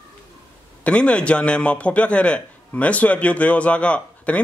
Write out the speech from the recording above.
တနင်္သာရီဂျာနယ်မှာ ဖော်ပြခဲ့တဲ့ မဲဆွယ်အပြောသရော်စာက တနင်္